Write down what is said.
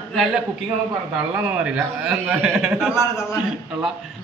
നല്ല കുക്കിംഗ് തള്ളാന്നോ അറിയില്ല. തള്ള.